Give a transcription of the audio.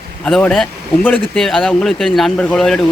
அதோட உங்களுக்கு அதாவது உங்களுக்கு தெரிஞ்ச நண்பர்களோ இல்லாட்டி.